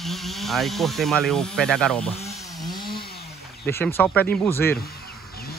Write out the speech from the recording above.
Aí cortei ali o pé da garoba. Deixei só o pé de embuzeiro.